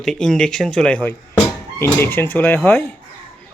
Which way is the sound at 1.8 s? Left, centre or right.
Left.